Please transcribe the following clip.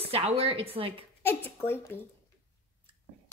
Sour, it's like... It's grapey.